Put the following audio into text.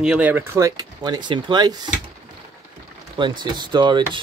You'll hear a click when it's in place. Plenty of storage.